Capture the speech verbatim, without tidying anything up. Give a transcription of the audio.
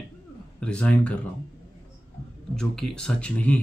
Resign कर रहा हूँ, जो कि सच नहीं।